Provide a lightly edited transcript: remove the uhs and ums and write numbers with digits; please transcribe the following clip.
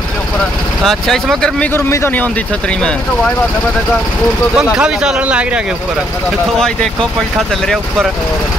ऊपर। अच्छा, इसमें गर्मी गुर्मी तो नहीं होती छतरी में? तो भाई बात है, पंखा भी चलने लग रहा है ऊपर। तो भाई देखो पंखा चल रहा है ऊपर।